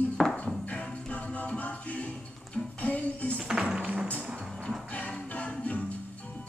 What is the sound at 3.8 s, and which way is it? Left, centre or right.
Music, right.